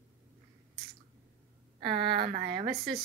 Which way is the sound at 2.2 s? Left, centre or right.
Right.